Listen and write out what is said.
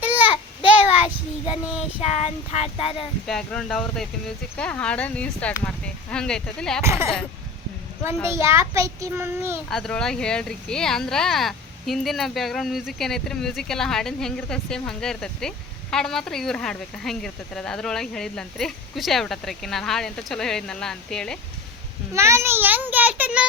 ಇಲ್ಲ, ದೇವ ಶ್ರೀ ಗಣೇಶ ಅಂತ ಹಾಡ್ತಾರ. ಬ್ಯಾಕ್ಗ್ರೌಂಡ್ ಅವ್ರದ್ದೈತಿ ಮ್ಯೂಸಿಕ್, ಹಾಡ ನೀವು ಸ್ಟಾರ್ಟ್ ಮಾಡ್ತೀವಿ, ಹಂಗೈತದಿಲ್ಲ ಆ್ಯಪ್ ಅಂತ. ಒಂದು ಆ್ಯಪ್ ಐತಿ ಮಮ್ಮಿ. ಅದ್ರೊಳಗೆ ಹೇಳ್ರಿಕಿ. ಅಂದ್ರ ಹಿಂದಿನ ಬ್ಯಾಕ್ಗ್ರೌಂಡ್ ಮ್ಯೂಸಿಕ್ ಏನೈತ್ರಿ, ಮ್ಯೂಸಿಕ್ ಎಲ್ಲ ಹಾಡಿನ ಹೆಂಗಿರ್ತೈತೆ ಸೇಮ್ ಹಂಗೆ ಇರ್ತೈತ್ರಿ. ಹಾಡು ಮಾತ್ರ ಇವ್ರು ಹಾಡ್ಬೇಕು, ಹಂಗಿರ್ತೈತ್ರಿ ಅದು. ಅದ್ರೊಳಗೆ ಹೇಳಿದ್ಲಂತ್ರಿ, ಖುಷಿ ಆಗ್ಬಿಟ್ಟತ್ರಿ ಆಕಿ, ನಾನು ಹಾಡು ಎಂತ ಚಲೋ ಹೇಳಿದ್ನಲ್ಲ ಅಂತೇಳಿ. ನಾನು ಹೆಂಗ್ ಹೇಳ್ತೇನೆ.